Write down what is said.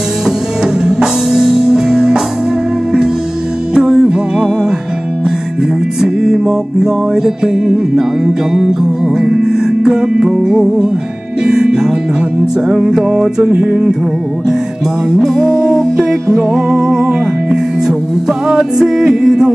對話如字幕內的冰冷感覺，腳步難行像墮進圈套，盲目的我從不知道。